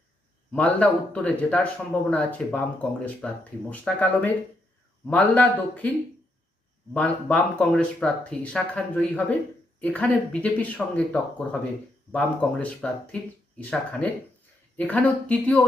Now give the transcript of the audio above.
মালদা উত্তরে জেতার সম্ভাবনা আছে বাম কংগ্রেস প্রার্থী মোস্তাক আলমের। মালদা দক্ষিণ বাম কংগ্রেস প্রার্থী ঈশা খান জয়ী হবে। এখানে বিজেপির সঙ্গে টক্কর হবে বাম কংগ্রেস প্রার্থী ঈশা খানের। এখানেও তৃতীয়।